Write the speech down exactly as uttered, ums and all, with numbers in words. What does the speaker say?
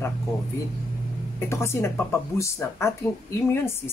COVID. Ito kasi nagpapaboost ng ating immune system.